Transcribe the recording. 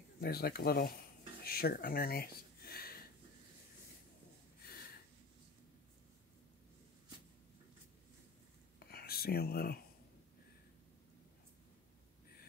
There's like a little shirt underneath. See a little.